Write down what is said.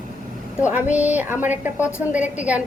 তো আমি আমার একটা পছন্দের একটি গান।